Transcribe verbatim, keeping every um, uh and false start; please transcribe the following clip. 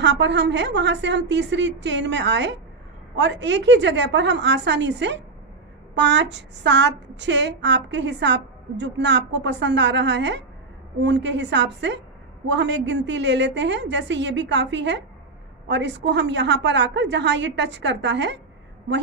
पर हम हैं वहाँ से हम तीसरी चेन में आए और एक ही जगह पर हम आसानी से पाँच, सात, छः आपके हिसाब जितना आपको पसंद आ रहा है ऊन के हिसाब से वो हम एक गिनती ले लेते हैं। जैसे ये भी काफ़ी है और इसको हम यहाँ पर आकर जहाँ ये टच करता है वहीं।